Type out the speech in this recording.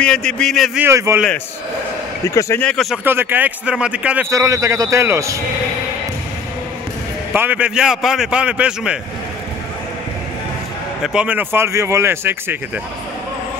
NTB είναι δύο οι βολές. 29-28, 16 δραματικά δευτερόλεπτα για το τέλος. Πάμε παιδιά, πάμε, πάμε, παίζουμε. Επόμενο φάουλ, δύο βολές, 6 έχετε.